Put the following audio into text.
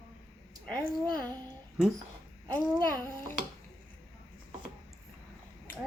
응?